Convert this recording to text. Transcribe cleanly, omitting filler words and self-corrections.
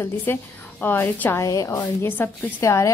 जल्दी से, और चाय और ये सब कुछ तैयार है।